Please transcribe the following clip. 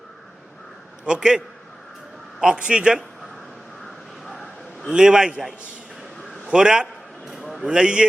Okay, oxygen લેવાઈ જાય છે, ખોરાક લઈએ.